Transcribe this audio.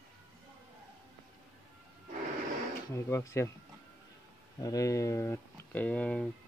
Đây các bác xem. Ở đây cái.